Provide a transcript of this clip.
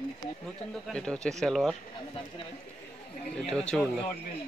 এটা হচ্ছে সালোয়ার, এটা হচ্ছে ওড়না।